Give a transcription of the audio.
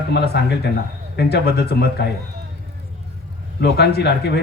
तुम्हाला सांगेल त्यांना त्यांच्याबद्दलचं मत काय आहे. लोकांची लाडकी बहीण.